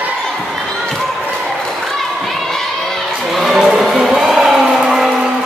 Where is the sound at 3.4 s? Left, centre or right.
Centre.